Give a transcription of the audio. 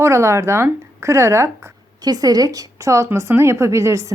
Oralardan kırarak, keserek çoğaltmasını yapabilirsiniz.